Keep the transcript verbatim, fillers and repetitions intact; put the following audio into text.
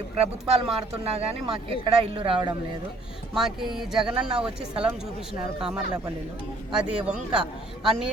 ప్రభుత్వాలు మారుతున్నా కానీ మాకు ఎక్కడా ఇల్లు రావడం లేదు. మాకు ఈ జగనన్న వచ్చి స్థలం చూపించినారు కామర్లపల్లిలో, అది వంక ఆ నీళ్ళు.